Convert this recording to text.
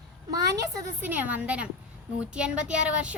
മാന്യ സദസ്സിന് വന്ദനം. 156 വർഷം.